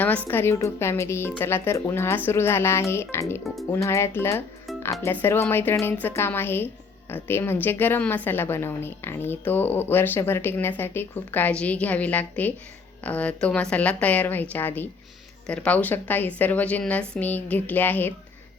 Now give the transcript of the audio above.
नमस्कार YouTube family, चला तर उन्हाळा सुरू झाला आहे आणि उन्हाळ्यातलं आपल्या सर्व मैत्रिणींचं काम आहे ते म्हणजे गरम मसाला बनवणे आणि तो वर्षभर टिकण्यासाठी खूप काळजी घ्यावी लागते तो मसाला तयार व्हायच्या आधी. तर पाहू शकता, हे सर्व जिन्नस मी घेतले आहेत.